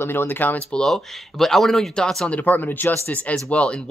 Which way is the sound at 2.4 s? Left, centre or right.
Left.